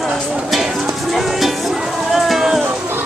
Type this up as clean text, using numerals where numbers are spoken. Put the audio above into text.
Lift you up.